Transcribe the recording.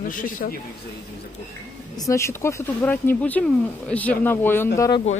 60. Значит, кофе тут брать не будем зерновой, он дорогой.